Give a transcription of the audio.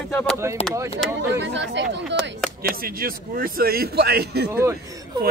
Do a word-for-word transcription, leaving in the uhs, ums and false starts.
Mas eu aceito um dois. Que esse discurso aí, pai. Foi.